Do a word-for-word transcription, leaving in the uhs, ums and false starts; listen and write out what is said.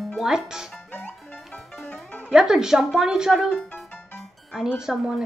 What? You have to jump on each other? I need someone to